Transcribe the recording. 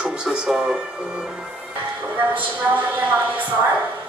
Shumë se sa. Dhe më shikon problemat mjekësore.